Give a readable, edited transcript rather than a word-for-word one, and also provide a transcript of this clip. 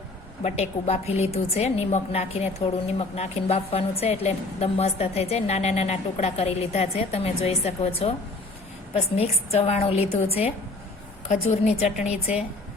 બટેકું બાફી લીધું છે નિમક નાખીને, થોડું નિમક નાખીને બાફવાનું છે એટલે એકદમ મસ્ત થઈ જાય. નાના નાના ટુકડા કરી લીધા છે, તમે જોઈ શકો છો. બસ મિક્સ ચવાણું લીધું છે, ખજૂરની ચટણી છે.